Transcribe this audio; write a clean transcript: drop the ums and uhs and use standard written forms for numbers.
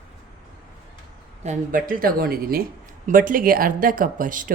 ನಾನು ಬಟ್ಲು ತಗೊಂಡಿದ್ದೀನಿ. ಬಟ್ಲಿಗೆ ಅರ್ಧ ಕಪ್ಪಷ್ಟು.